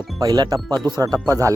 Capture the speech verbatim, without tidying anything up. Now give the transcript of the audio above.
पहिला टप्पा, दुसरा टप्पा झाला.